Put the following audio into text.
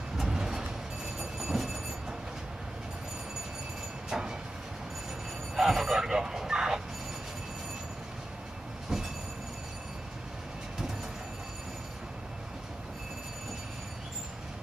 Half a car to go.